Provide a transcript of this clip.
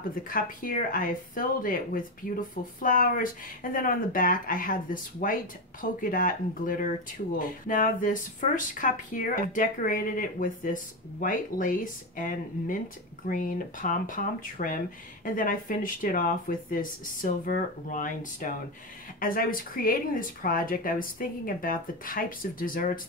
Of the cup here, I have filled it with beautiful flowers, and then on the back I have this white polka dot and glitter tulle. Now this first cup here, I've decorated it with this white lace and mint green pom-pom trim, and then I finished it off with this silver rhinestone. As I was creating this project, I was thinking about the types of desserts